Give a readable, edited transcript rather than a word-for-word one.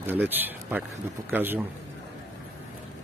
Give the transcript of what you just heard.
Далеч пак да покажем.